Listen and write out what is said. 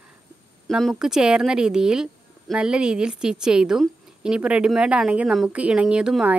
നമുക്ക് ചേർന്ന രീതിയിൽ നല്ല രീതിയിൽ സ്റ്റിച്ച് ചെയ്തും ഇനിയിപ്പോൾ റെഡിമെയ്ഡ് ആണെങ്കിൽ നമുക്ക് ഇണങ്ങിയതുമായ.